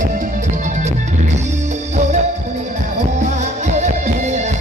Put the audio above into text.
เอาเด้อผู้นี้ล่ะพ่อเอาเด้อผู้นี้ล่ะ